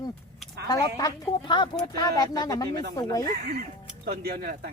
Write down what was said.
ถ้าเราตัดพัวผ้าพัวผ้าแบบนั้นน่ะมันไม่สวย ต้นเดียวเนี่ยแหละแต่ง